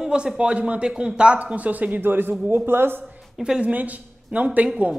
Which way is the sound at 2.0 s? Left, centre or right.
Right.